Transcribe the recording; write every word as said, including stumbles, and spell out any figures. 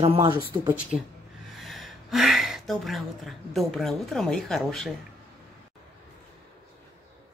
Мажу ступочки. Доброе утро, доброе утро, мои хорошие.